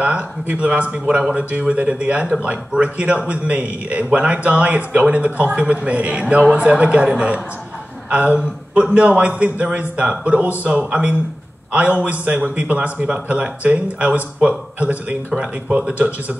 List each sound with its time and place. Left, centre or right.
0.0 s a man's voice: right